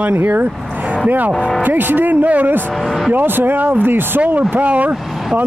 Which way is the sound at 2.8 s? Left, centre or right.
Centre.